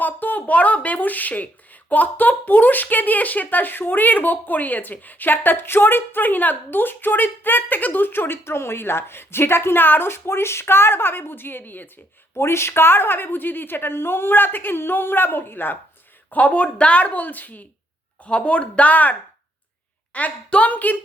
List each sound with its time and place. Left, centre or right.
0.0 s speech: left
12.3 s speech: left
16.3 s speech: left
18.2 s speech: left
20.1 s speech: left